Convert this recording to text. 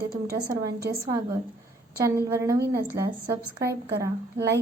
तुमच्या सर्वांचे स्वागत. चॅनलवर नवीन असल्यास सबस्क्राईब करा, लाईक.